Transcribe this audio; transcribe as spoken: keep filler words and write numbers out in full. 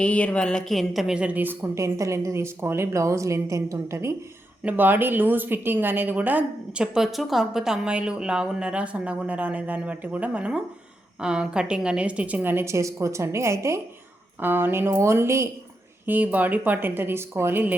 ఏ year వాళ్ళకి ఎంత measure తీసుకుంటే ఎంత లెంత్ తీసుకోవాలి, బ్లౌజ్ లెంత్ ఎంత ఉంటుంది, and body loose fitting అనేది కూడా చెప్పొచ్చు. కాకపోతే అమ్మాయిలు లావు ఉన్నారా సన్నగా ఉన్నారా అనే దాన్ని బట్టి కూడా మనము కటింగ్ అనేది స్టిచ్చింగ్ అనేది చేసుకోవచ్చు అండి. అయితే నేను ఓన్లీ ఈ బాడీ పార్ట్ ఎంత తీసుకోవాలి.